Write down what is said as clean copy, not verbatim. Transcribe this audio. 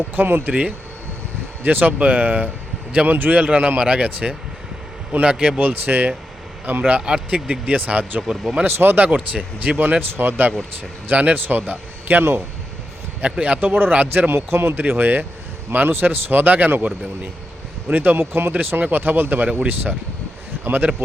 মুখ্যমন্ত্রী যেসব যেমন জুয়েল রানা মারা গেছে, ওনাকে বলছে আমরা আর্থিক দিক দিয়ে সাহায্য করব, মানে সওদা করছে, জীবনের সওদা করছে, জানের সওদা। কেন একটু এত বড় রাজ্যের মুখ্যমন্ত্রী হয়ে মানুষের সওদা কেন করবে উনি? উনি তো মুখ্যমন্ত্রীর সঙ্গে কথা বলতে পারে উড়িষ্যার। আমাদের।